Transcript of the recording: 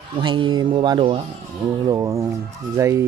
Cũng hay mua ba đồ á, mua đồ dây.